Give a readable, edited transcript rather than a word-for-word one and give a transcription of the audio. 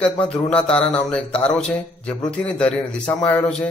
હકીકતમાં ધ્રુવના તારા નામનો એક તારો છે, જે પૃથ્વીની ધરીની દિશામાં આવેલો છે.